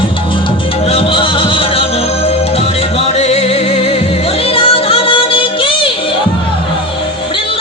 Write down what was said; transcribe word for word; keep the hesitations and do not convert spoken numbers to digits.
Ram Ram Hare Hare. বলি রাধা রানী কি।